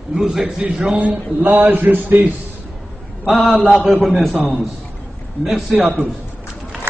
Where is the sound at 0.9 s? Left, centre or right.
Right.